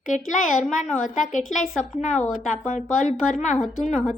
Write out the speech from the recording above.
કેટલાય અરમાનો હતા, કેટલાય સપનાઓ હતા, પણ પલભરમાં હતું ન હતું.